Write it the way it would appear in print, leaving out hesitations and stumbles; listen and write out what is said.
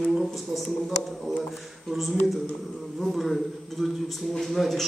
Року скласти мандати, але ви розумієте, вибори будуть обслуговувати навіть якщо.